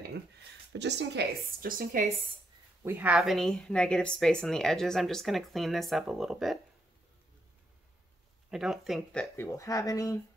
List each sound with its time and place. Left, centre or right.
0.7 s speech: right
2.8 s a woman's voice: centre
8.5 s speech: centre